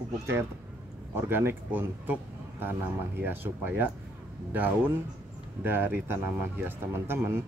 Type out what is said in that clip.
Pupuk cair organik untuk tanaman hias supaya daun dari tanaman hias teman-teman.